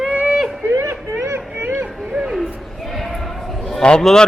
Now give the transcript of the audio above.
Ablalar.